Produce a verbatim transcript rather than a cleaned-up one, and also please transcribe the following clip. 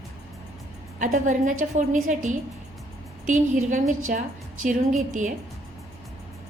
आता वरणाच्या फोडणीसाठी तीन हिरव्या मिरच्या चिरून घेते आहे.